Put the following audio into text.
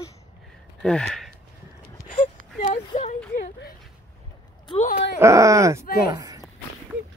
They're going to blow it Ah, stop.